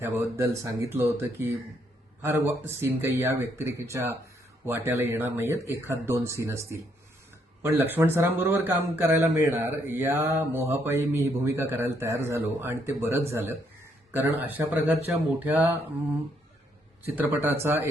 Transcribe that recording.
त्याबद्दल सांगितलं होतं की फार सीन काही या व्यक्तिरेखेच्या वाट्याला येणार नाहीयेत, एखाद दोन सीन असतील. पण लक्ष्मण सरांबरोबर काम करायला मिळणार या मोहापायी मी ही भूमिका करायला तयार झालो आणि ते बरंच झालं, कारण अशा प्रकारच्या मोठ्या चित्रपटाचा.